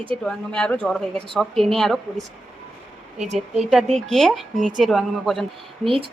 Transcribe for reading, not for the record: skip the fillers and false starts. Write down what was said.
নিচে ড্রয়িং রুমে আরও জল হয়ে গেছে, সব টেনে আরও পরিষ্কার। এই যে এইটা দিয়ে গিয়ে নিচে ড্রয়িং রুমে পর্যন্ত নিচ।